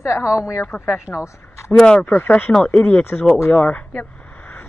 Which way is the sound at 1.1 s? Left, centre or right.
Left.